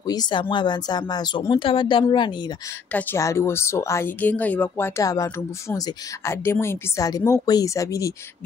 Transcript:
Kuyisaamu abantu amaaso. Omuntu abadde amulwanirira takyaliwo, so ayige nga bwe bakwata abantu mu bufunze, addemu empisa, aleme okweyisa biri.